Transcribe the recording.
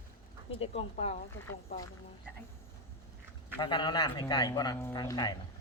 มีแต่กล่องเปล่าแต่กล่องเปล่าลงมา พากันเอาน้ำให้ไก่บ่นะทางไก่นะ